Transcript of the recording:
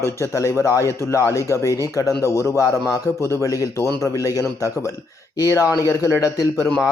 உச்ச தலைவர் Ayatullah Ali Khamenei கடந்த ஒரு வாரமாக பொதுவெளியில் தோன்றவில்லை எனும் தகவல் ஈரானியர்களிடத்தில் பெரும்